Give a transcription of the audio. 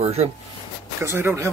Version, because I don't have